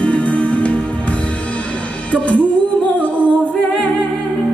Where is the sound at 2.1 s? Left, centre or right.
Left.